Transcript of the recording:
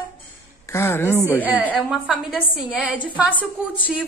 Caramba, gente. É uma família assim, é de fácil cultivo.